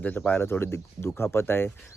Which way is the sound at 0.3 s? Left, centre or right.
Left.